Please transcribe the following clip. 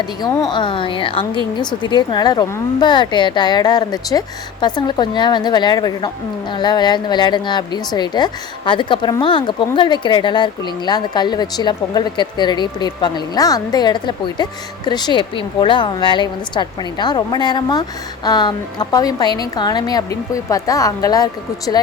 அதிகம் அங்கே இங்கேயும் சுற்றிட்டே இருக்கனால ரொம்ப டயர்டாக இருந்துச்சு. பசங்களை கொஞ்ச நேரம் வந்து விளையாட விடணும், நல்லா விளையாடுங்க அப்படின்னு சொல்லிட்டு. அதுக்கப்புறமா அங்கே பொங்கல் வைக்கிற இடம்லாம் இருக்கும் இல்லைங்களா, அந்த கல் வச்சுலாம் பொங்கல் வைக்கிறதுக்கு ரெடி பண்ணியிருப்பாங்க இல்லைங்களா, அந்த இடத்துல போயிட்டு கிருஷி எப்பயும் போல் அவன் வேலையை வந்து ஸ்டார்ட் பண்ணிட்டான். ரொம்ப நேரமாக அப்பாவையும் பையனையும் காணமே அப்படின்னு போய் பார்த்தா அங்கெல்லாம் இருக்க குச்சிலாம்.